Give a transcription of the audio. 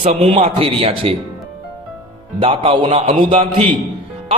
સમૂહમાં થઈ રહ્યા છે. દાતાઓના અનુદાનથી.